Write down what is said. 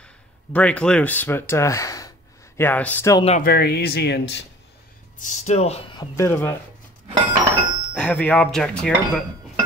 break loose. But yeah, it's still not very easy and still a bit of a heavy object here, but